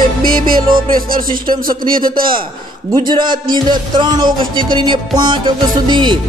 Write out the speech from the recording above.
બે બે low pressure system સક્રિય થતા ગુજરાતની અંદર 3 ઓગસ્ટથી કરીને 5 ઓગસ્ટ સુધી.